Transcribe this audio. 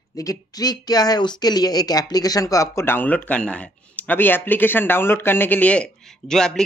देखिए ट्रिक क्या है, उसके लिए एक एप्लीकेशन को आपको डाउनलोड करना है। अभी एप्लीकेशन डाउनलोड करने के लिए जो एप्लीकेशन